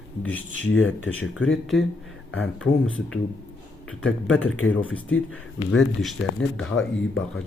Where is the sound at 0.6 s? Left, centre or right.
Left.